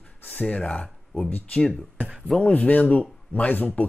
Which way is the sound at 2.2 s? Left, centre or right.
Left.